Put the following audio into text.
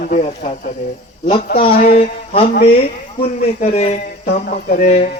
भी अच्छा करे, लगता है हम भी पुण्य करे, धम्म करे।